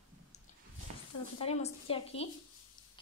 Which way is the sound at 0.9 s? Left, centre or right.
Right.